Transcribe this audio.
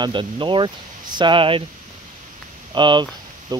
On the north side of the